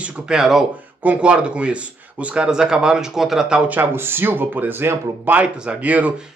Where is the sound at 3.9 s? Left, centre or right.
Right.